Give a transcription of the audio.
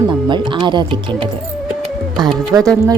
നമ്മൾ ആരാധിക്കേണ്ടത്. പർവ്വതങ്ങൾ.